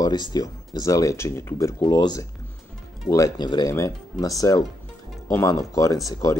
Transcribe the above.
Koristio za lečenje tuberkuloze. U letnje vreme na selu omanov koren se koristi.